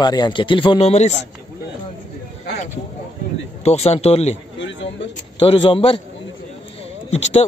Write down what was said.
Variantga. Telefon nomeringiz? 94 411 411 ikkita.